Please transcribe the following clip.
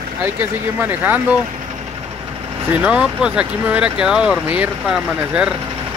Hay que seguir manejando. Si no, pues aquí me hubiera quedado a dormir para amanecer.